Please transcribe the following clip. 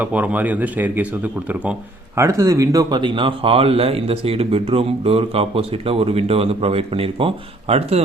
போகிற மாதிரி வந்து ஸ்டேர் கேஸ் வந்து கொடுத்துருக்கோம். அடுத்தது விண்டோ பார்த்தீங்கன்னா ஹாலில் இந்த சைடு பெட்ரூம் டோருக்கு ஆப்போசிட்டில் ஒரு விண்டோ வந்து ப்ரொவைட் பண்ணியிருக்கோம். அடுத்தது.